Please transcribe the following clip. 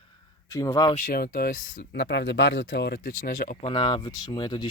Przyjmowało się, to jest naprawdę bardzo teoretyczne, że opona wytrzymuje do